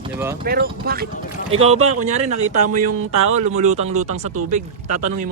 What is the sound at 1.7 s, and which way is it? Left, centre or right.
Speech, right.